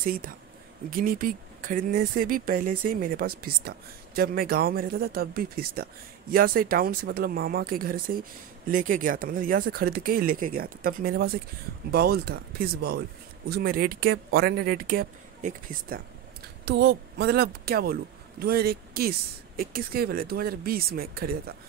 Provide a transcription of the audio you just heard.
से ही था। Guinea pig खरीदने से भी पहले से ही मेरे पास फिश था। जब मैं गांव में रहता था तब भी फिश था। यहाँ से टाउन से मतलब मामा के घर से ही लेके गया था, मतलब यहाँ से खरीद के ही लेके गया था। तब मेरे पास एक बाउल था, फिश बाउल, उसमें red cap, orange red cap एक फिश था। तो वो मतलब क्या बोलूँ, 2021 के पहले 2020 में खरीदा था।